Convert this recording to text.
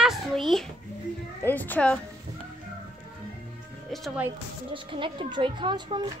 Lastly, is to like disconnect the Joy-Cons from.